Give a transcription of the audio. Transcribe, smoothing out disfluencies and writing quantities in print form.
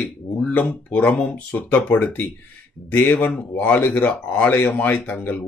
உள்ளம் புறமும் சுத்தப்படுத்தி தேவன் வாழுகிற ஆலயமாய் தங்கள்